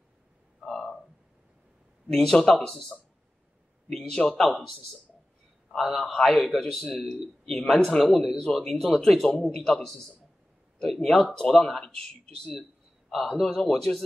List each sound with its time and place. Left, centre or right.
0.6 s a sound: centre
2.0 s speech: centre
4.3 s a man's voice: centre
8.0 s speech: centre
13.1 s speech: centre